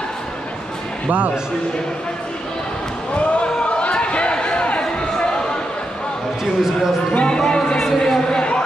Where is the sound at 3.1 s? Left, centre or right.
Left.